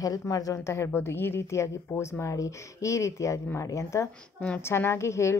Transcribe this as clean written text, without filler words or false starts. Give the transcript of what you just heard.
Help ಮಾಡಿದ್ರು ಅಂತ ಹೇಳ್ಬೋದು. ಈ ರೀತಿಯಾಗಿ ಪೋಸ್ ಮಾಡಿ, ಈ ರೀತಿಯಾಗಿ ಮಾಡಿ ಅಂತ ಚೆನ್ನಾಗಿ.